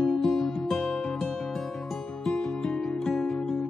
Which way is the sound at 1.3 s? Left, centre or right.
Centre.